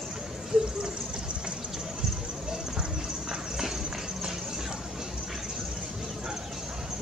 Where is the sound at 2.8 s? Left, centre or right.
Right.